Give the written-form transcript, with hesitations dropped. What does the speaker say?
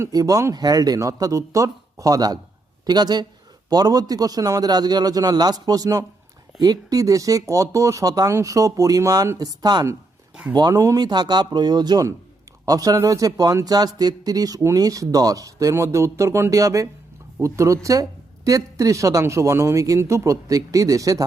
এবং হ্যালডেন, অর্থাৎ উত্তর খ দাগ। ঠিক আছে, পরবর্তী কোশ্চেন আমাদের আজকের আলোচনার লাস্ট প্রশ্ন, একটি দেশে কত শতাংশ পরিমাণ স্থান বনভূমি থাকা প্রয়োজন? অপশানে রয়েছে 50, 33, 19, 10। তো এর মধ্যে উত্তর কোনটি হবে? উত্তর হচ্ছে 33% বনভূমি কিন্তু প্রত্যেকটি দেশে।